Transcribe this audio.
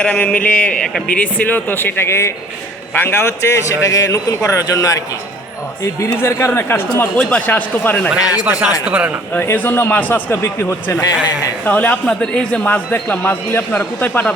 গ্রামে মিলে একটা ব্রিজ ছিল, তো সেটাকে ভাঙ্গা হচ্ছে, সেটাকে নতুন করার জন্য আর কি। এই ব্রিজের কারণে কাস্টমার ওই পাশে আসতে পারে না। মানে এই পাশে আসতে পারে না। এই জন্য মাছ আজকে বিক্রি হচ্ছে না। হ্যাঁ। তাহলে আপনাদের এই যে মাছ দেখলাম, মাছগুলি আপনারা কোথায় পাঠাবেন?